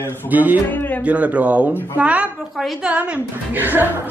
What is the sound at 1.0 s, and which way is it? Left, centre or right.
Speech, centre.